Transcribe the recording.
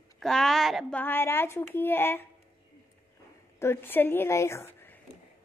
Car बाहर आ चुकी है। तो चलिए गाइस।